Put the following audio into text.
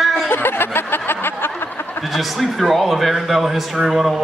Did you sleep through all of Arendelle History 101?